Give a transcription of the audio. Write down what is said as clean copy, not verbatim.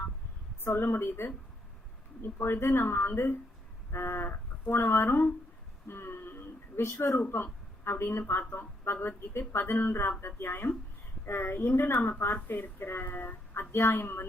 சொல்ல முடியுது. இப்பொழுது நம்ம வந்து போன வாரம் விஸ்வரூபம் அப்படின்னு பார்த்தோம், பகவத்கீதை 11வது அத்தியாயம். இன்று நாம பார்க்க இருக்கிற அத்தியாயம்.